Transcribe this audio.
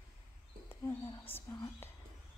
Do a little spot.